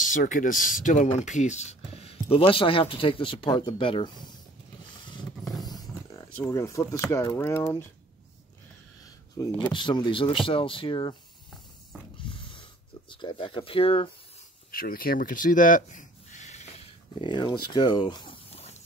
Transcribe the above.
Circuit is still in one piece. The less I have to take this apart, the better. All right, so we're going to flip this guy around so we can get to some of these other cells here. Put this guy back up here. Make sure the camera can see that. And let's go.